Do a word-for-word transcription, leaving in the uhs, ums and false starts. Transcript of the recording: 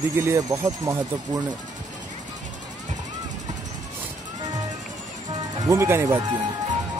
के लिए बहुत महत्वपूर्ण भूमिका निभाती हैं।